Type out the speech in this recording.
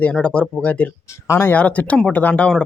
என்னோட பொறுப்பு கதிர். ஆனால் யாரோ திட்டம் போட்டு தாண்டா அவனோட.